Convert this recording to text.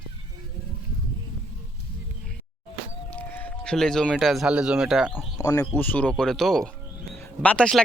আসলে এই জমিটা, ঝালের জমিটা অনেক উঁচুর ওপরে, তো বাতাস লাগে।